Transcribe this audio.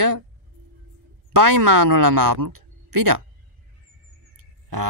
Bei Manuel am Abend wieder.